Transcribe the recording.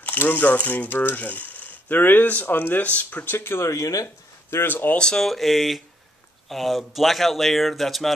room darkening version. There is, on this particular unit, there is also a blackout layer that's mounted.